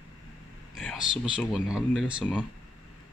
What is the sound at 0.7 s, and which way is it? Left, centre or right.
Speech, centre.